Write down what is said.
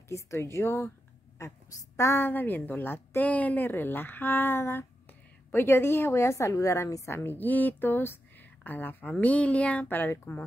Aquí estoy yo, acostada, viendo la tele, relajada. Pues yo dije, voy a saludar a mis amiguitos, a la familia, para ver cómo